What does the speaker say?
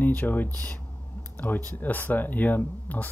Nincs, ahogy összejön, azt.